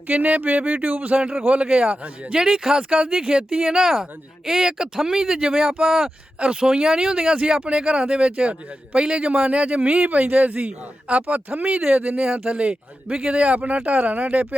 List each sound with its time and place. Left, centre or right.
0.1 s a man's voice: right
1.6 s a man's voice: right
2.3 s speech: centre
6.4 s a man's voice: right